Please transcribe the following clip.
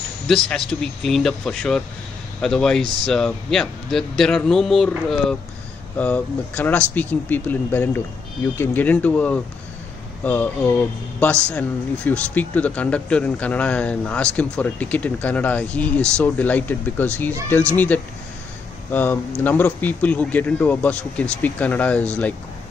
This has to be cleaned up for sure. Otherwise, yeah, there are no more Kannada speaking people in Bellandur. You can get into a bus, and if you speak to the conductor in Kannada and ask him for a ticket in Kannada, he is so delighted, because he tells me that the number of people who get into a bus who can speak Kannada is like